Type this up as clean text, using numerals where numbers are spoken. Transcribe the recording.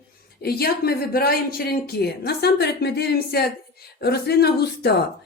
Як ми вибираємо черенки? Насамперед ми дивимося, рослина густа.